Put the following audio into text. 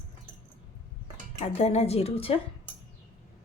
આ ધાણા જીરું છે.